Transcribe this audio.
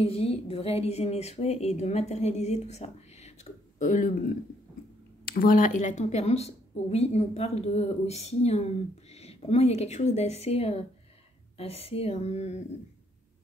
Vie, de réaliser mes souhaits et de matérialiser tout ça. Parce que, voilà, et la tempérance, oui, nous parle de aussi. Pour moi, il y a quelque chose d'assez.